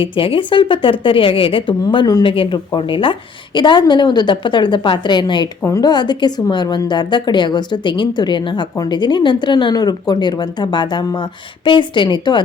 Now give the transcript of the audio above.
ರೀತಿಯಾಗಿ ಸ್ವಲ್ಪ ತರ್ತರಿಯಾಗೇ ಇದೆ, ತುಂಬ ನುಣ್ಣಗೇನು ರುಬ್ಕೊಂಡಿಲ್ಲ. ಇದಾದಮೇಲೆ ಒಂದು ದಪ್ಪ ತಳದ ಪಾತ್ರೆಯನ್ನು ಇಟ್ಕೊಂಡು ಅದಕ್ಕೆ ಸುಮಾರು ಒಂದು ಅರ್ಧ ಕಡಿ ಆಗುವಷ್ಟು ತೆಂಗಿನ ತುರಿಯನ್ನು ಹಾಕ್ಕೊಂಡಿದ್ದೀನಿ. ನಂತರ ನಾನು ರುಬ್ಕೊಂಡಿರುವಂಥ ಬಾದಾಮ್ ಪೇಸ್ಟ್ ಏನಿತ್ತು.